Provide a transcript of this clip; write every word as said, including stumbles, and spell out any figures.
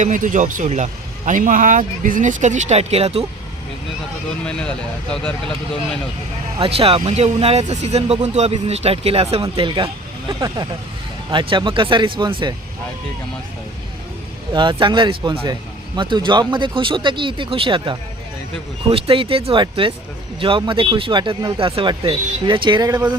मी तू job सोडला आणि मग हा बिझनेस कधी स्टार्ट केला तू? बिझनेस आता दोन महिने झाले. चौदा तारखेला तर दोन महिने होते. अच्छा, म्हणजे उन्हाळ्याचा सीझन बघून तू हा बिझनेस स्टार्ट केला असं म्हणता येईल का? अच्छा, मग कसा रिस्पॉन्स आहे? आहे, ठीक आहे, मस्त आहे. अ, चांगला रिस्पॉन्स आहे. मग तू जॉबमध्ये खुश होता की इथे खुश आहे आता? तर इथे खुश. खुश तर इथेच वाटतोयस, जॉबमध्ये खुश वाटत नव्हतं असं वाटतंय तुझ्या चेहऱ्याकडे बघून.